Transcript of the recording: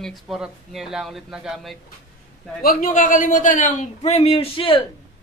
X4 at ngayon lang ulit nagamit. Huwag niyo kakalimutan ang Premium Shield.